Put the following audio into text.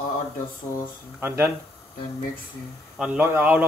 Add the sauce. And then? Then mix it. And how long?